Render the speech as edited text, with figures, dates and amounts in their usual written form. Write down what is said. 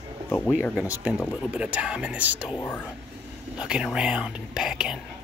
But we are going to spend a little bit of time in this store looking around and pecking.